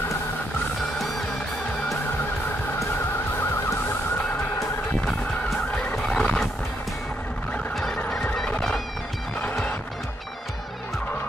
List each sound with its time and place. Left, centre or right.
5.9 s neigh: centre
7.7 s fowl: centre
8.5 s music: centre